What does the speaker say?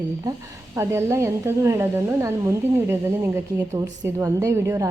ಇದ್ದ. ಅದೆಲ್ಲ ಎಂಥದ್ದು ಹೇಳೋದನ್ನು ನಾನು ಮುಂದಿನ ವಿಡಿಯೋದಲ್ಲಿ ನಿಂಗಕ್ಕಿಗೆ ತೋರಿಸ್ತಿದ್ದು. ಒಂದೇ ವಿಡಿಯೋ.